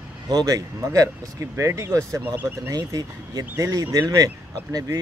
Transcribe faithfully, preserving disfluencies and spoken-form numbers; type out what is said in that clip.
हो गई, मगर उसकी बेटी को इससे मोहब्बत नहीं थी। ये दिल ही दिल में अपने बीवी।